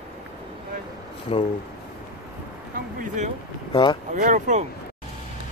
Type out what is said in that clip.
Hello. 한국이세요? Huh? Where are you from?